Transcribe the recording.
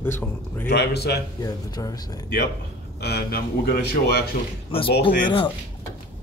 This one right here. Driver's side? Yeah, the driver's side. Yep. And we're gonna show actually on both Let's pull it hands. out.